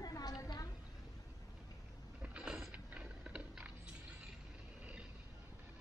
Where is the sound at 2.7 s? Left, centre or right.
Centre.